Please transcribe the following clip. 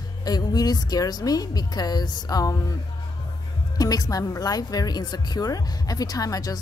It really scares me because it makes my life very insecure. Every time I just